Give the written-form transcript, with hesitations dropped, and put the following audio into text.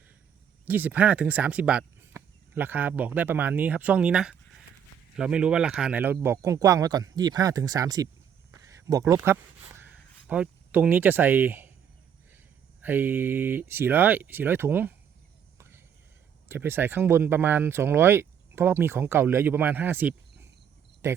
25-30 บาท ราคาบอกได้ประมาณนี้ครับช่วงนี้นะ เราไม่รู้ว่าราคาไหนเราบอกกว้างๆไว้ก่อน 25-30 บวกลบครับ เพราะตรงนี้จะใส่ไอ้400 400 ถุง จะไปใส่ข้างบนประมาณ 200 เพราะว่ามีของเก่าเหลืออยู่ประมาณ 50 แต่